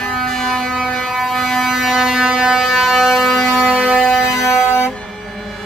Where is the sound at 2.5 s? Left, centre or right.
Centre.